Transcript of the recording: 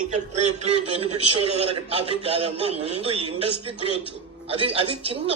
Ticket రేట్లు, benefit షోల వరకు topic కాదమ్మా. ముందు ఇండస్ట్రీ గ్రోత్, అది చిన్న.